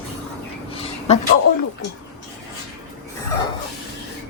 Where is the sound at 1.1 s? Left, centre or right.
Centre.